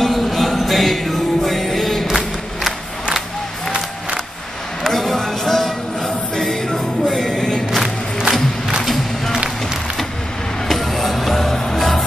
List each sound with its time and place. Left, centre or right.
0.0 s music: centre
4.8 s music: centre
7.7 s crowd: centre
8.8 s music: centre
10.7 s music: centre